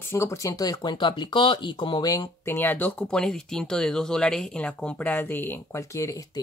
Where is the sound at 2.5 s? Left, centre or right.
Left.